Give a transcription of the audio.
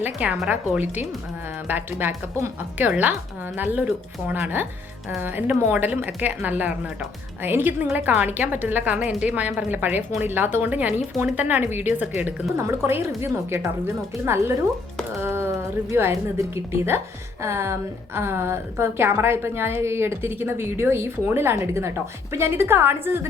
നല്ല ക്യാമറ ക്വാളിറ്റിയും ബാറ്ററി ബാക്കപ്പും ഒക്കെയുള്ള നല്ലൊരു ഫോണാണ്. ഇതിന്റെ മോഡലും ഒക്കെ നല്ലതാണ് കേട്ടോ. എനിക്കിത് നിങ്ങളെ കാണിക്കാൻ പറ്റുന്നില്ല, കാരണം എന്റെ ഞാൻ പറഞ്ഞില്ല പഴയ ഫോൺ ഇല്ലാത്തതുകൊണ്ട് ഞാൻ ഈ ഫോണിൽ തന്നെയാണ് വീഡിയോസൊക്കെ എടുക്കുന്നത്. നമ്മൾ കുറേ റിവ്യൂ നോക്കി കേട്ടോ. റിവ്യൂ നോക്കി നല്ലൊരു റിവ്യൂ ആയിരുന്നു ഇതിൽ കിട്ടിയത്. ഇപ്പോൾ ക്യാമറ, ഇപ്പോൾ ഞാൻ എടുത്തിരിക്കുന്ന വീഡിയോ ഈ ഫോണിലാണ് എടുക്കുന്നത് കേട്ടോ. ഇപ്പോൾ ഞാനിത് കാണിച്ചത്.